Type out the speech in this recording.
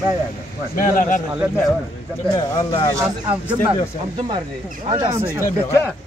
Merhaba kardeşim. Allah Allah. İstemiyorsan. Am dımarni. Ancak.